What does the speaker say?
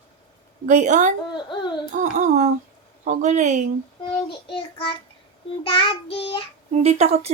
Gayon? Oo. Oo. Kagaling. Hindi ikat. Daddy. Hindi takot si